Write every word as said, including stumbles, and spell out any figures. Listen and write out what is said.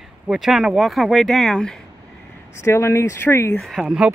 We're trying to walk our way down, still in these trees. I'm hoping.